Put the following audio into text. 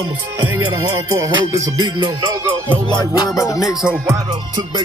I ain't got a heart for a hoe, that's a big no. No go. No life, worry about the next hoe. Took back.